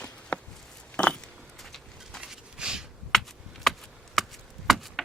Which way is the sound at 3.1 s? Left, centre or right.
Centre.